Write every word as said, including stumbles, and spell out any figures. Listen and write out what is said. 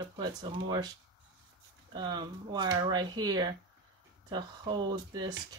Put some more um, wire right here to hold this.